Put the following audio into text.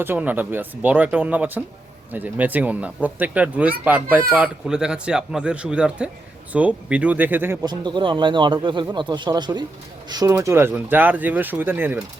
হচ্ছে ওন্নাটা বিয়াস, বড় একটা ওন্না পাচ্ছেন, এই যে ম্যাচিং ওন্না। প্রত্যেকটা dress part by part খুলে দেখাচ্ছি আপনাদের সুবিধার্থে। সো ভিডিও দেখে দেখে পছন্দ করে অনলাইনে অর্ডার করে ফেলবেন অথবা সরাসরি শোরুমে চলে আসবেন, যার যেভাবে সুবিধা নিয়ে নেবেন।